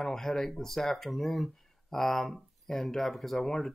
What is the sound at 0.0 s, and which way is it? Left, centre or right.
Speech, centre.